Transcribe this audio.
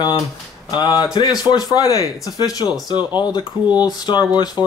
Today is Force Friday. It's official. So all the cool Star Wars Force